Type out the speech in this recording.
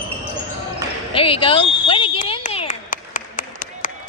There you go. Way to get in there.